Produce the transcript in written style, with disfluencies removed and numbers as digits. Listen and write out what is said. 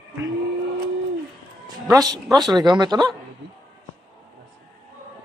Brush na gamit ano?